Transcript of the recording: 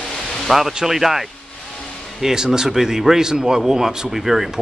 Rather chilly day. Yes, and this would be the reason why warm-ups will be very important.